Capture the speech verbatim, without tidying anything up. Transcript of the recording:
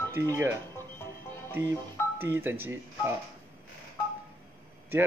第一个，第一第一等级，好。第二。